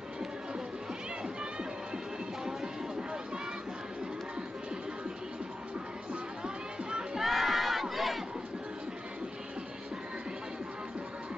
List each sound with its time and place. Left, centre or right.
1.2 s music: right
6.4 s music: right
7.2 s battle cry: centre